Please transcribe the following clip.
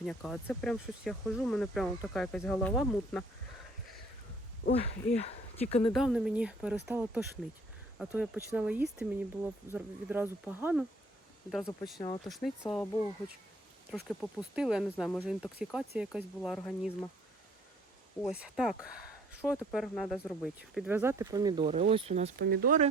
А це прям щось я хожу, у мене прям така якась голова мутна. Ой, і тільки недавно мені перестало тошнить. А то я починала їсти, мені було відразу погано, відразу починала тошнить, слава Богу, хоч трошки попустила, я не знаю, може, інтоксикація якась була організму. Ось так, що тепер треба зробити? Підв'язати помідори. Ось у нас помідори.